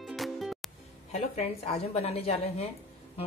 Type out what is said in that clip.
Hello friends, आज हम बनाने जा रहे हैं।